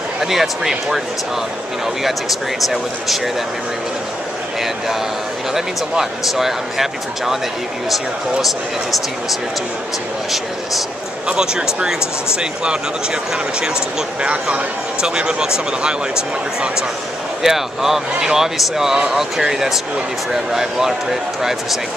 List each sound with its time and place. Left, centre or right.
0.2 s speech: centre
2.0 s speech: centre
5.5 s speech: centre
11.2 s speech: centre
17.4 s speech: centre